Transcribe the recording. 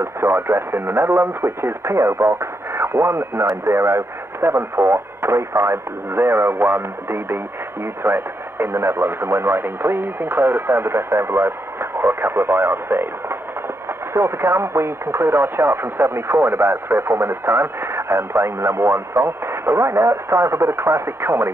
To our address in the Netherlands, which is PO Box 190 743501 DB Utrecht in the Netherlands. And when writing, please include a standard address envelope or a couple of IRCs. Still to come, we conclude our chart from 74 in about 3 or 4 minutes' time and playing the number one song. But right now it's time for a bit of classic comedy.